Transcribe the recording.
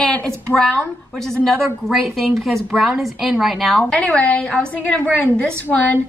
And it's brown, which is another great thing because brown is in right now. Anyway, I was thinking of wearing this one.